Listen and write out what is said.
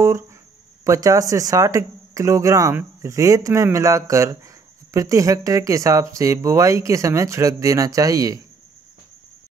और 50 से 60 किलोग्राम रेत में मिलाकर प्रति हेक्टेयर के हिसाब से बुवाई के समय छिड़क देना चाहिए।